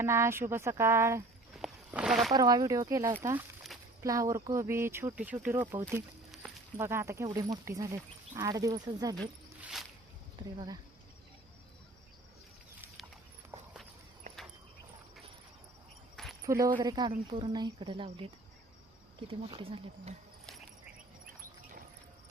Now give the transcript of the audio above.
ना शुभ सकाळ. बघा, परवा व्हिडिओ केला होता, फ्लावर कोबी छोटी छोटी रोपं होती. बघा आता केवढी मोठी झाली, 8 दिवसच झाले तरी. बघा, फुलं वगैरे काढून पूर्ण इकडे लावलेत. किती मोठी झाले बघा.